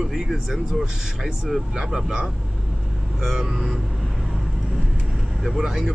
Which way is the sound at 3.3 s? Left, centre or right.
Centre.